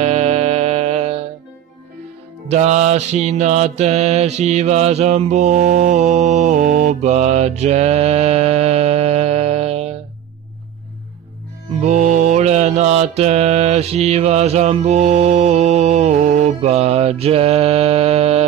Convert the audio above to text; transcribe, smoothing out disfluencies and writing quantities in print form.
Dashinate Shiva Shambho Bhaje. Bholenate Shiva Shambho Bhaje.